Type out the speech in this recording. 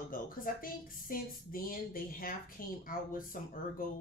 Ago, because I think since then they have came out with some Ergo.